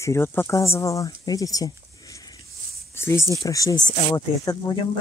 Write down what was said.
Вперед показывала. Видите? Слизни прошлись. А вот этот будем.